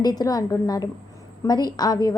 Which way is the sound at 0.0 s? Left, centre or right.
Centre.